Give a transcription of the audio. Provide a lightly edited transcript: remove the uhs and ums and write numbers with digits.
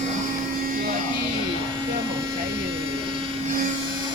ตัวที่เครื่องผมใช้อยู่